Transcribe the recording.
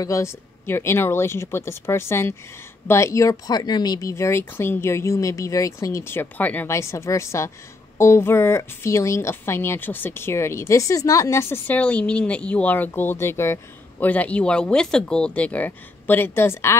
Virgos, you're in a relationship with this person, but your partner may be very clingy, or you may be very clingy to your partner, vice versa, over feeling of financial security. This is not necessarily meaning that you are a gold digger or that you are with a gold digger, but it does